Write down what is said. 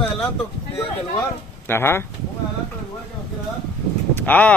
Adelanto del lugar. Ajá. Un adelanto del lugar que nos quiera dar. Ah.